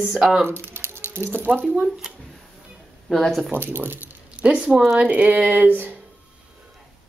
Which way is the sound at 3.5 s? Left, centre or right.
Right.